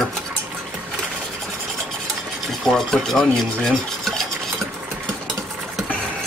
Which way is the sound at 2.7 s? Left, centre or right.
Centre.